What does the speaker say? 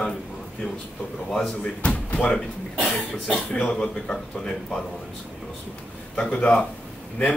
Tijelom smo to prolazili, mora biti neki proces prilagodbe kako to ne bi padalo na visokom profesoru. Tako da ne.